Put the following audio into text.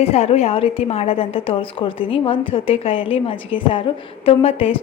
ಸಾರು ಯಾವ ರೀತಿ ಮಾಡೋದಂತ ತೋರಿಸ್ಕೊಡ್ತೀನಿ. ಒಂದು ಸೌತೆಕಾಯಲ್ಲಿ ಮಜ್ಜಿಗೆ ಸಾರು ತುಂಬ ಟೇಸ್ಟ್.